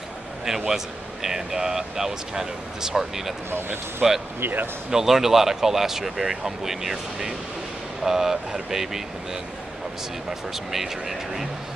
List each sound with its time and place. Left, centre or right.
0.5 s speech: centre
3.4 s speech: right
4.0 s speech: centre
4.4 s speech: right
4.9 s speech: centre
10.5 s speech: centre